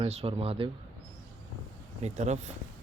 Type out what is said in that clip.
મહાદેવની તરફ.